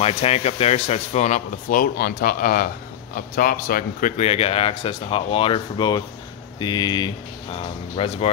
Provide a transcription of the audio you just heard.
My tank up there starts filling up with a float on top, up top, so I can quickly get access to hot water for both the reservoir.